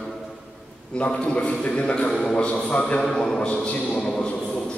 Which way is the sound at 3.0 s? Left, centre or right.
Centre.